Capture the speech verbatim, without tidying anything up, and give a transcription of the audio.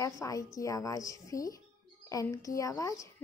F I की आवाज़ फी, N की आवाज़।